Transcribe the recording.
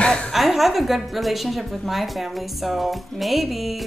I have a good relationship with my family, so maybe.